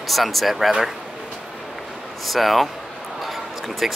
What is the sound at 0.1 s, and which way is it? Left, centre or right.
Speech, centre.